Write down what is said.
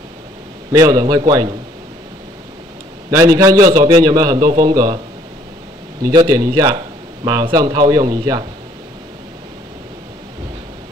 没有人会怪你。来，你看右手边有没有很多风格？你就点一下，马上套用一下。